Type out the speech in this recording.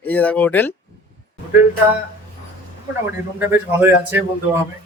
এই যে দেখো হোটেলটা মোটামুটি রুমটা বেশ ভালোই আছে বলতে হবে।